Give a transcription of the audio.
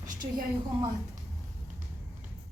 Що я його мати.